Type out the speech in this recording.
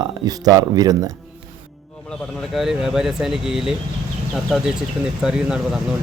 ഇഫ്താർ വിരുന്ന്. നമ്മളെ പട്ടണക്കാർ വ്യാപാരി വ്യവസായിന്റെ കീഴിൽ നടത്താൻ ഉദ്ദേശിച്ചിരിക്കുന്ന ഇഫ്താർ വിരുന്നാണ് ഇപ്പോൾ.